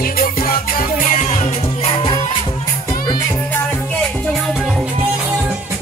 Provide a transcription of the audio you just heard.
You go fuck up now.